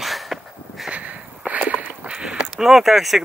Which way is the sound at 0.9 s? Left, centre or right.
Right.